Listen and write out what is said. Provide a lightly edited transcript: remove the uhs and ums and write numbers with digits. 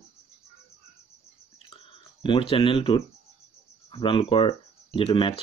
মোৰ চেনেলটোত আপোনালোকৰ যিটো মেথছ।